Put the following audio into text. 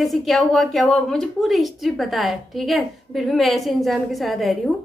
ऐसे क्या हुआ क्या हुआ, मुझे पूरी हिस्ट्री पता है, ठीक है। फिर भी मैं ऐसे इंसान के साथ रह रही हूँ।